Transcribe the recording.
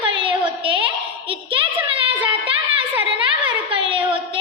कळले होते, इतकेच मला जाताना सरणावर कळले होते.